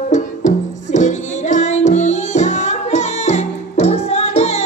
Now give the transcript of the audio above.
Sri.